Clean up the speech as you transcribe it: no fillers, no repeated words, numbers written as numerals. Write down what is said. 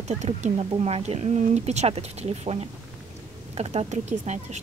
От руки на бумаге, ну, не печатать в телефоне. Как-то от руки, знаете,